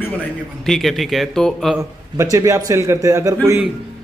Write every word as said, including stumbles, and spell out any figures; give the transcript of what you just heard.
बनाएंगे अपन। ठीक है ठीक है। तो अ, बच्चे भी आप सेल करते हैं, अगर कोई।